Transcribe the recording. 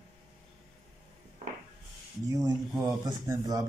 यूँ इनको आपस में बराबर।